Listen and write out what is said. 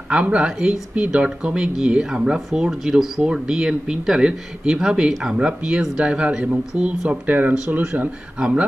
আমরা hp.com-এ গিয়ে আমরা 404DN প্রিন্টারের এভাবেই আমরা PS driver এবং ফুল software and solution আমরা